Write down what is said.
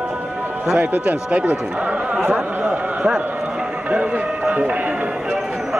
Sir ఇటు వచ్చాను, స్ట్రైట్గా వచ్చాను. సార్.